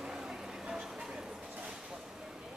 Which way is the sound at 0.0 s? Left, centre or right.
Centre.